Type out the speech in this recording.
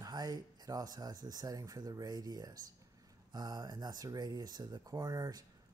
Height. It also has the setting for the radius, and that's the radius of the corners.